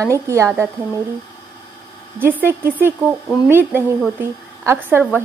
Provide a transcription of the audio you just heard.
की आदत है मेरी, जिससे किसी को उम्मीद नहीं होती, अक्सर वही।